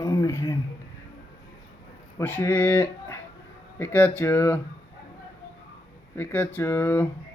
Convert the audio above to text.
Pushi, Pikachu, Pikachu.